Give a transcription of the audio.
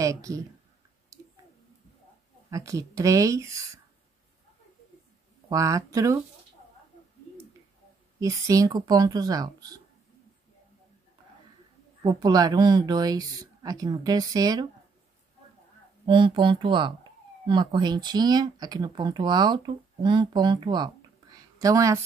Aqui 3, 4 e 5 pontos altos. Vou pular 1, 2, aqui no terceiro, um ponto alto, uma correntinha aqui no ponto alto, um ponto alto. Então, é assim.